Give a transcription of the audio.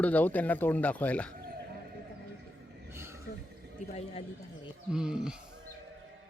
पुढे जाऊ त्यांना तोंड दाखवायला. ती बाई आली बाहेर. हम्म.